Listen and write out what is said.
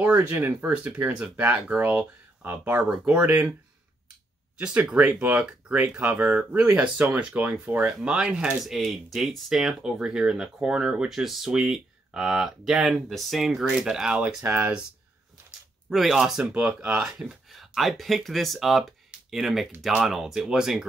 Origin and first appearance of Batgirl, Barbara Gordon. Just a great book, great cover, really has so much going for it. Mine has a date stamp over here in the corner, which is sweet. Again, the same grade that Alex has. Really awesome book. I picked this up in a McDonald's. It wasn't